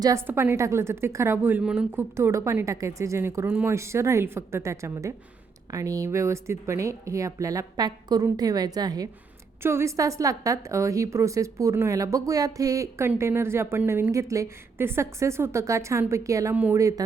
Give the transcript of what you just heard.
जास्त पाणी टाकलं तर ते खराब होईल, म्हणून खूप थोडं पाणी टाकायचे, जेणेकरून मॉइश्चर राहील फक्त त्याच्यामध्ये. आणि व्यवस्थितपणे हे आपल्याला पॅक करून ठेवायचं आहे. 24 तास लागतात ही प्रोसेस पूर्ण व्हायला. बघूयात हे कंटेनर जे आपण नवीन घेतले ते सक्सेस होतं का, छानपैकी याला मोड येतात.